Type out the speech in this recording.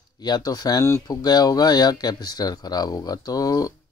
या तो फ़ैन फूक गया होगा या कैपेसिटर ख़राब होगा। तो।